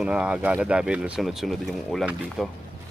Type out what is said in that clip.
Nakakagala dahil sunod-sunod yung ulan dito.